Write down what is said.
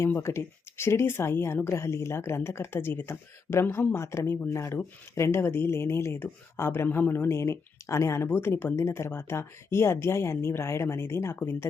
1. షిరిడి సాయి అనుగ్రహ లీల గ్రంథకర్త జీవితం. బ్రహ్మం మాత్రమే ఉన్నాడు, రెండవది లేనేలేదు. ఆ బ్రహ్మమును నేనే అనే అనుభూతిని పొందిన తర్వాత ఈ అధ్యాయాన్ని వ్రాయడం అనేది నాకు వింత.